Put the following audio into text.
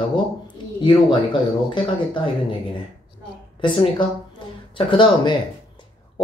2. 2로 가니까 이렇게 가겠다 이런 얘기네. 네. 됐습니까? 네. 자, 그 다음에.